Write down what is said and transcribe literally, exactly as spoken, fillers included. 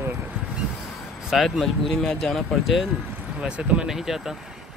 शायद मजबूरी में आज जाना पड़ जाए, वैसे तो मैं नहीं जाता।